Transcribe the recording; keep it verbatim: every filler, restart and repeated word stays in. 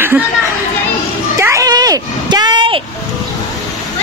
Chạy, chạy.